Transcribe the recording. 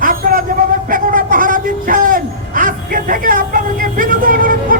আপনারা যেভাবে প্যাগোডা পাহারা দিচ্ছেন, আজকে থেকে আপনাদেরকে বিনীত অনুরোধ।